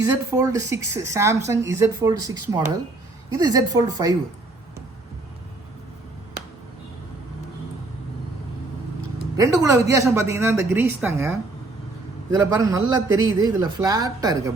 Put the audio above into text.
Z Fold 6, Samsung Z Fold 6 model. இது Z Fold 5. ரெண்டுக்குள்ள வித்தியாசம் பார்த்தீங்கன்னா இந்த கிரீஸ் தாங்க. இதில் பாருங்கள், நல்லா தெரியுது. இதில் ஃப்ளாட்டாக இருக்குது.